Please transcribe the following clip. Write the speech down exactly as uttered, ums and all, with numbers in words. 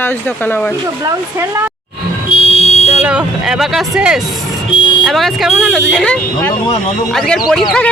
Blouse দোকান আবার। Blouse সেলাম। চলো, অ্যাবাকাস শেষ। অ্যাবাকাস কেমন হলো দুজনে? আজকের পরীক্ষা?